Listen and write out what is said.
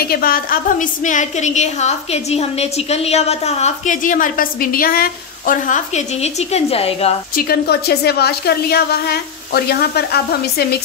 के बाद अब हम इसमें ऐड करेंगे ½ kg हमने चिकन लिया हुआ था, ½ kg हमारे पास भिंडियाँ हैं और ½ kg ही चिकन जाएगा। चिकन को अच्छे से वॉश कर लिया हुआ है और यहाँ पर अब हम इसे मिक्स।